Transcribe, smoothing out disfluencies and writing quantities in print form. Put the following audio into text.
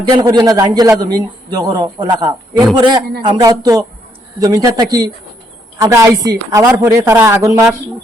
করিও না, জান জেলা জমিন জহর ওলাকা। এরপরে আমরা তো জমিনটা থাকি আমরা আইছি, আবার পরে তারা আগুন মাস।